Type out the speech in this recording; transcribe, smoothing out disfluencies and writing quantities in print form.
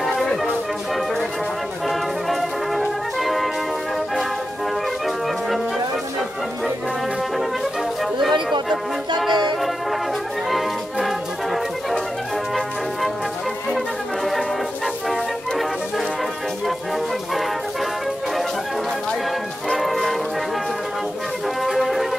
তোদের বাড়ি কত ফুল থাকে।